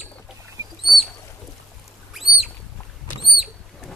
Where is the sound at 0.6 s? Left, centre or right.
Right.